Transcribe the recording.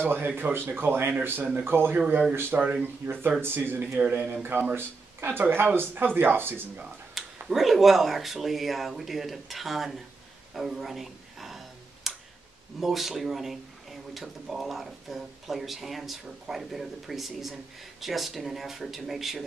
Head coach Nicole Anderson. Nicole, here we are. You're starting your third season here at A&M Commerce. Kind of talk, how's the off season gone? Really well, actually. We did a ton of running, mostly running, and we took the ball out of the players' hands for quite a bit of the preseason, just in an effort to make sure